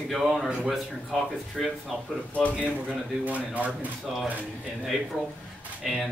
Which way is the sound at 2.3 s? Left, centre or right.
Left.